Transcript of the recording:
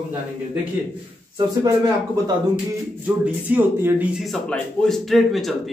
हम जानेंगे। देखिए, सबसे पहले मैं आपको बता दूं कि जो डीसी होती है, डीसी सप्लाई, वो स्ट्रेट में चलती है।